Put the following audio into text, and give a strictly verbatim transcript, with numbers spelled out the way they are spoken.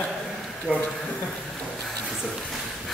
Gut.